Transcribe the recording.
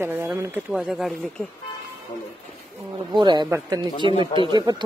चला जा रहा, मैंने कहा तू आजा गाड़ी लेके। और वो रहा है बर्तन नीचे मिट्टी के पर।